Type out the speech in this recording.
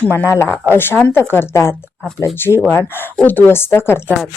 मनाला अशांत करतात, आपलं जीवन उद्ध्वस्त करतात.